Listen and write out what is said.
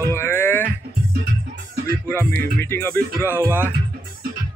हुआ है। अभी पूरा मीटिंग अभी पूरा हुआ।